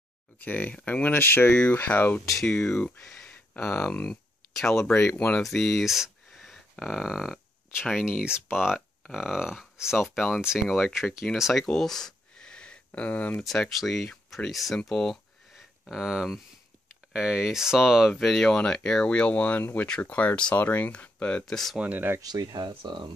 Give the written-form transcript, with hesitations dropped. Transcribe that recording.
Okay, I'm going to show you how to calibrate one of these Chinese bought self-balancing electric unicycles. It's actually pretty simple. I saw a video on an Airwheel one which required soldering, but this one it actually has